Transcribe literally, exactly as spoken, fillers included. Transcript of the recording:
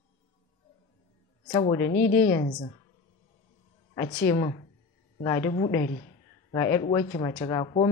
Saboda ni dai yanzu a ce min ga dubu ɗari, ga 'yar uwarki mace, ga komai.